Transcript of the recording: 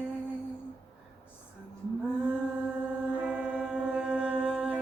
เสมอ